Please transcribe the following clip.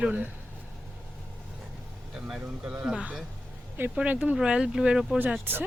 এটা maroon colour আসবে। এরপর একদম রয়্যাল ব্লু এর ওপর যাচ্ছে।